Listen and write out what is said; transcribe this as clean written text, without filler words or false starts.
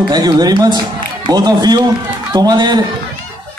Thank you very much, both of you. তোমাদের।